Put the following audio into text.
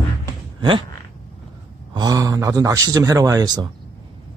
예? 아, 나도 낚시 좀 해러 와야겠어.